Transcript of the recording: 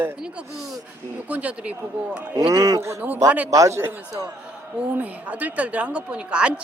그러니까 그 유권자들이 보고 애들 보고 너무 반했다고 맞아요. 그러면서 오메 아들 딸들 한 것 보니까 안.